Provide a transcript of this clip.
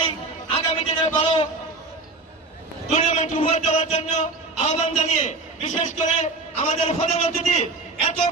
আগামী দিনে ভালো টুর্নামেন্ট উপহার দেওয়ার জন্য আহ্বান জানিয়ে, বিশেষ করে আমাদের প্রধান অতিথি এত।